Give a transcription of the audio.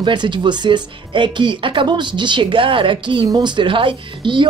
Conversa de vocês é que acabamos de chegar aqui em Monster High e